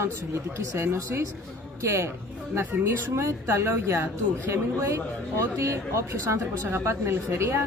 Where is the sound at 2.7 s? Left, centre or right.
Right.